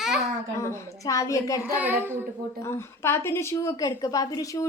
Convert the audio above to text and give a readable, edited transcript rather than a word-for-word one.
ചാവിയൊക്കെ എടുത്ത്. പാപ്പിന്റെ ഷൂ ഒക്കെ എടുക്ക്. പാപ്പിന്റെ ഷൂ.